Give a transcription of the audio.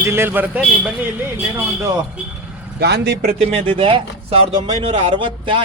ಜಿಲ್ಲೆಯಲ್ಲಿ ಬರುತ್ತೆ. ನೀವು ಬನ್ನಿ ಇಲ್ಲಿ. ಇಲ್ಲೇನೋ ಒಂದು ಗಾಂಧಿ ಪ್ರತಿಮೆದಿದೆ. 1960.